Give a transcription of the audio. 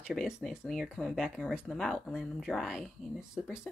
Your business, and then you're coming back and rinsing them out and letting them dry, and it's super simple.